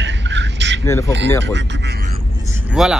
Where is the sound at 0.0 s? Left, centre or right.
Right.